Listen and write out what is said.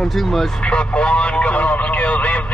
Too much. Truck one coming on the scales empty.